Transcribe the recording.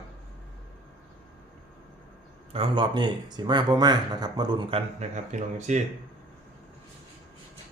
เอารอบนี้สีมาบ่มานะครับ มาลุ้นกันนะครับพี่น้อง FC